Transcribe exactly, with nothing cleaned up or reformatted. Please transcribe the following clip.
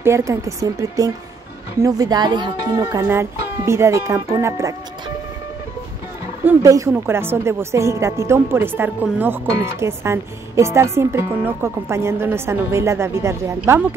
Percam que sempre tem novidades aqui no canal Vida de Campo na Prática. Um beijo no coração de vocês e gratidão por estar conosco. Não esqueçam estar sempre conosco acompanhando nossa novela da vida real. Vamos que